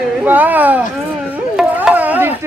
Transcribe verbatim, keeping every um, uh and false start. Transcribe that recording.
வா.